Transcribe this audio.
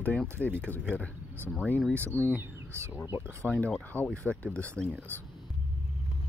Damp today because we've had some rain recently, so we're about to find out how effective this thing is.